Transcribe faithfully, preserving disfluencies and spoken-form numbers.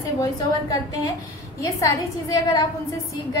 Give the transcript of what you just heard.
Voice over करते हैं, ये सारी चीज़ें अगर आप उनसे सीख गए।